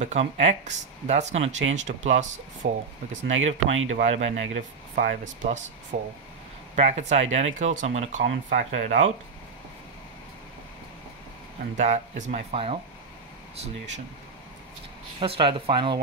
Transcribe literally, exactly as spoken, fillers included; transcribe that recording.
Become x, that's gonna change to plus four because negative twenty divided by negative five is plus four. Brackets are identical, so I'm gonna common factor it out, and that is my final solution. Let's try the final one.